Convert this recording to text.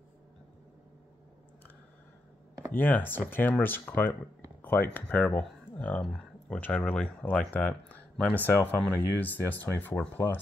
Yeah, so cameras are quite comparable, which I really like that. Myself, I'm going to use the S24 Plus.